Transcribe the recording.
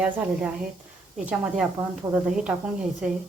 तयार झालेल्या आहेत. याच्यामध्ये आपण थोडं दही टाकून घ्यायचं आहे.